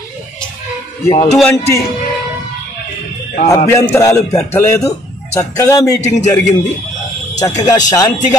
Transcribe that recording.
ఎటువంటి అభ్యంతరాలు పెట్టలేదు. చక్కగా మీటింగ్ జరిగింది, చక్కగా శాంతిగా.